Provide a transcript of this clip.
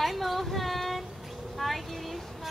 Hi Mohan. Hi Girishma.